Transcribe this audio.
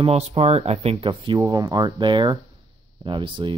The most part. I think a few of them aren't there. And obviously